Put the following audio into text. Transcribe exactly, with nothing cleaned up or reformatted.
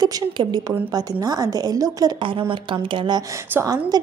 டிஸ்கிரிப்ஷனுக்கு எப்படி போகணும்னு பார்த்தீங்கன்னா அந்த yellow colour arrow mark காமிக்கிறேன்ல, so அந்த.